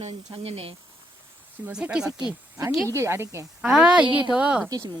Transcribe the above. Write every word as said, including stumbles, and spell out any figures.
작년에 심어서 빨갛게. 새끼, 새끼. 새끼? 아니 이게 아래게. 아래게 아, 이게 더. 늦게 심은.